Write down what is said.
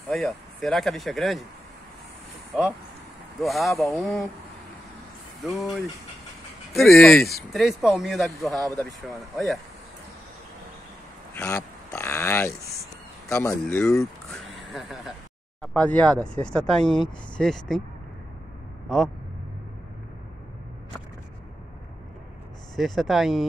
Olha, ó. Será que a bicha é grande? Ó, do rabo, ó. 1, 2, 3. Três palminhos do rabo da bichona. Olha. Rapaz, tá maluco. Rapaziada, cesta tá aí, hein? Cesta, hein? Ó. Cesta tá aí, hein?